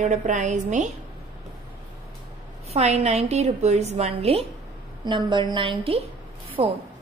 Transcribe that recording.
இதோட ப்ரைஸ்மே 590 rupees only. Number 94.